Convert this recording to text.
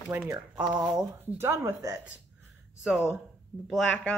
when you're all done with it. So the black